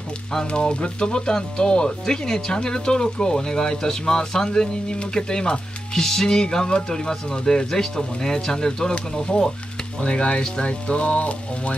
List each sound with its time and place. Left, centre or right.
0.5 s speech: left
10.0 s music: left